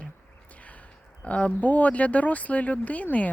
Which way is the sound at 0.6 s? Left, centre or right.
Left.